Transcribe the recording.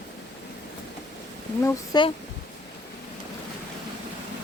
Ну все.